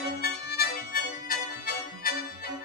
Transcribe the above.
(no speech)